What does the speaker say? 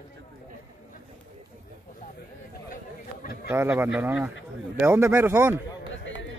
Está la abandonada. ¿De dónde mero son?